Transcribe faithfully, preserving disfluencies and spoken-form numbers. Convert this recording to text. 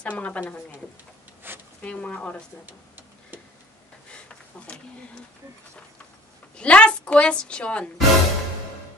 Sa mga panahon ngayon. Ngayong mga oras na to. Okay. Last question!